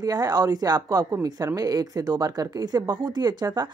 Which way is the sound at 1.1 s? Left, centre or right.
Right.